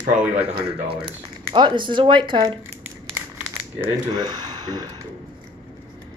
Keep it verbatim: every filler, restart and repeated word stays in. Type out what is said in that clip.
Probably like a hundred dollars. Oh, this is a white card. Get into it.